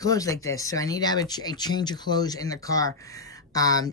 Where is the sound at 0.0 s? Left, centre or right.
Centre.